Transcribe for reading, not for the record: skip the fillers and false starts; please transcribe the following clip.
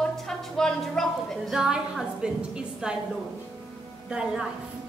Or touch one drop of it. Thy husband is thy lord, thy life.